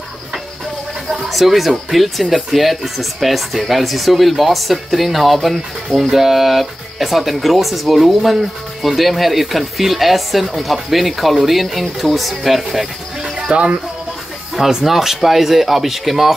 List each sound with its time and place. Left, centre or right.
1.3 s speech: centre
13.5 s speech: right
14.5 s speech: centre